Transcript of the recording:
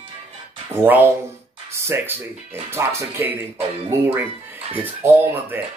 Grown, sexy, intoxicating, alluring. It's all of that.